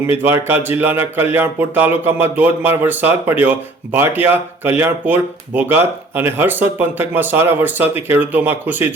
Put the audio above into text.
દ્વારકા જિલ્લાના કલ્યાણપુર તાલુકામાં ધોધમાર વરસાદ પડ્યો. ભાટિયા, કલ્યાણપુર, ભોગાત અને હર્ષદ પંથકમાં સારા વરસાદથી ખેડૂતોમાં ખુશી.